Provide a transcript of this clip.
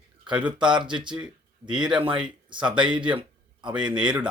കരുത്താർജിച്ച് ധീരമായി സധൈര്യം അവയെ നേരിടാം.